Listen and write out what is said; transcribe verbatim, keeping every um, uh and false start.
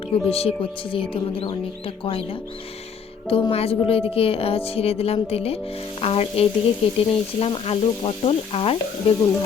একটু বেশি করছি, যেহেতু আমাদের অনেকটা কয়লা। তো মাছগুলো এদিকে ছেড়ে দিলাম তেলে। আর এইদিকে কেটে নিয়েছিলাম আলু, পটল আর বেগুন।